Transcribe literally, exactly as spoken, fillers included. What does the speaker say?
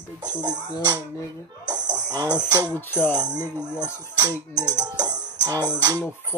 To the gun, nigga. I don't fuck with y'all, nigga. Y'all some fake niggas. I don't give no fuck.